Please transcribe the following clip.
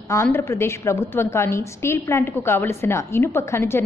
ఆంధ్రప్రదేశ్ ప్రభుత్వం కానీ స్టీల్ ప్లాంట్కు కావలసిన ఇనుప ఖనిజ